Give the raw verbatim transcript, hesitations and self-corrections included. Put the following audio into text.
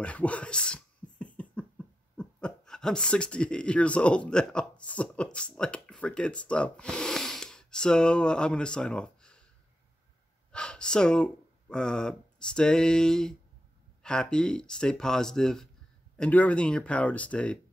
What it was. I'm sixty-eight years old now, so it's like I forget stuff. So uh, I'm gonna sign off. So uh, stay happy, stay positive, and do everything in your power to stay